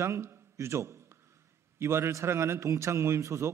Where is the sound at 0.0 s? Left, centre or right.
Right.